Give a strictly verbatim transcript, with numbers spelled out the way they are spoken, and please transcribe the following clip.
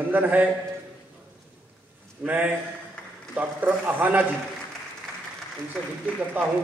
अभिनंदन है। मैं डॉक्टर अहाना जी उनसे विनती करता हूं।